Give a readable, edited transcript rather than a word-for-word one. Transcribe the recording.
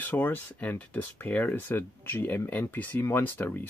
Resource, and Despair is a GM NPC monster resource.